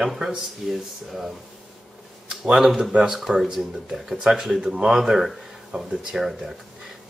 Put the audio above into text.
Empress is one of the best cards in the deck. It's actually the mother of the tarot deck.